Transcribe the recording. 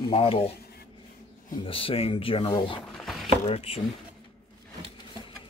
Model in the same general direction.